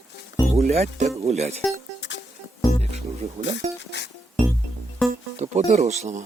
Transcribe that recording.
Гулять так гулять. Якщо вже гулять, то по-дорослому.